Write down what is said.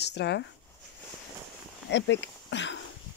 Heb ik.